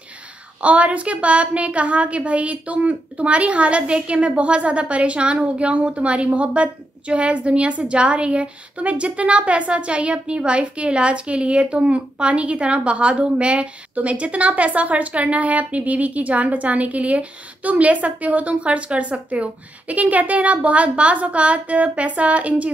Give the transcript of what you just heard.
और उसके बाप ने कहा कि भाई तुम्हारी हालत देख के मैं बहुत ज़्यादा परेशान हो गया हूँ, तुम्हारी मोहब्बत जो है इस दुनिया से जा रही है, तुम्हें जितना पैसा चाहिए अपनी वाइफ के इलाज के लिए तुम पानी की तरह बहा दो, मैं तुम्हें जितना पैसा खर्च करना है अपनी बीवी की जान बचाने के लिए तुम ले सकते हो, तुम खर्च कर सकते हो। लेकिन कहते हैं ना, बहुत बाज़ औक़ात पैसा इन चीज़ों